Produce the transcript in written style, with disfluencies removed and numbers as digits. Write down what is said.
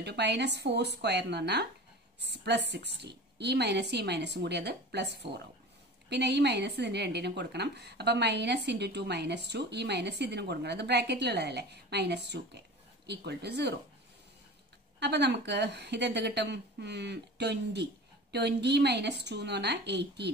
Minus 4 square എന്ന് പറഞ്ഞാൽ plus 16. ഈ മൈനസ് ഈ മൈനസും കൂടി അത് പ്ലസ് 4 ആവും. പിന്നെ ഈ മൈനസ് ഇതിന് രണ്ടിനും കൊടുക്കണം. അപ്പം minus into 2 minus 2, ഈ മൈനസ് ഇതിനും കൊടുക്കണം, അത് ബ്രാക്കറ്റിലുള്ളതല്ലേ, minus 2k equal to 0. അപ്പം നമുക്ക് ഇതെന്ത് കിട്ടും? 20 മൈനസ് 2 എന്ന് പറഞ്ഞാൽ 18.